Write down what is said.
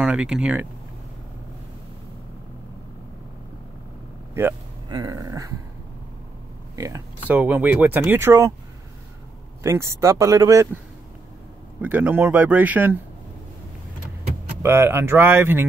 Don't know if you can hear it. Yeah. Yeah. So when it's a neutral, things stop a little bit. We got no more vibration. But on drive and in